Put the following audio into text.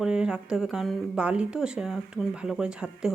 করে রাখতে হবে, কারণ বালি তো সে একটু ভালো করে ঝাড়তে হবে।